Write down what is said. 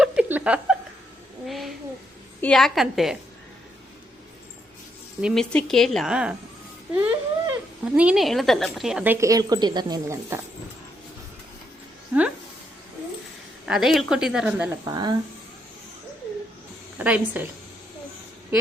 ಹೇಳ್ಕೊಟ್ಟಿಲ್ಲ ಯಾಕಂತೆ? ನಿಮ್ಮ ಮಿಸ್ಸಿಗೆ ಕೇಳ. ನೀನೇ ಹೇಳ್ದಲ್ಲ, ಬರೀ ಅದೇ ಹೇಳ್ಕೊಟ್ಟಿದ್ದಾರೆ ನಿನಗಂತ. ಹ್ಞೂ, ಅದೇ ಹೇಳ್ಕೊಟ್ಟಿದ್ದಾರಂದಲ್ಲಪ್ಪ. ರೈಮ್ಸ್ ಹೇಳು.